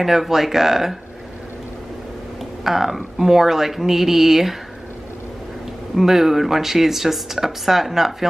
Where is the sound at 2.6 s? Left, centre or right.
Centre.